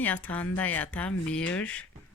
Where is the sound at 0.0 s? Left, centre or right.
Centre.